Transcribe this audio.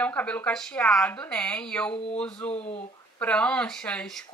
É um cabelo cacheado, né? E eu uso pranchas,